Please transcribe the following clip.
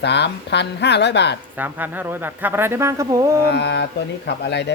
3,500 บาท 3,500 บาทขับอะไรได้บ้างครับผม ตัวนี้ขับอะไรได้